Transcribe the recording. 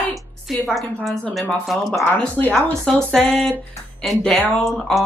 See if I can find some in my phone, but honestly, I was so sad and down.